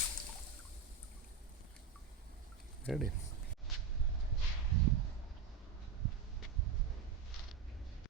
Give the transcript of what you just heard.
Ready.